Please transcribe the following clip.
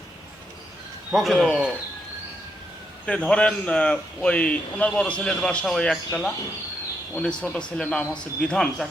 তো ধরেন ওই ওনার বড় ছেলের বাসা ওই একতলা, উনি ছোট ছেলের নাম হচ্ছে বিধান।